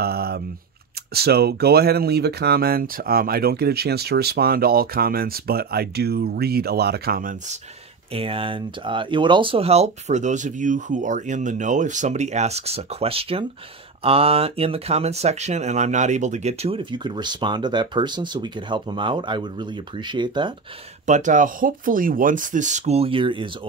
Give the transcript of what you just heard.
So go ahead and leave a comment. I don't get a chance to respond to all comments, but I do read a lot of comments. And it would also help for those of you who are in the know if somebody asks a question in the comment section and I'm not able to get to it, if you could respond to that person so we could help them out, I would really appreciate that. But hopefully once this school year is